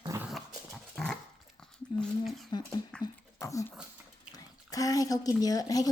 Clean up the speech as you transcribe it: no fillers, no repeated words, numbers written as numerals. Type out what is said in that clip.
ค่าให้เขากินเยอะให้เขา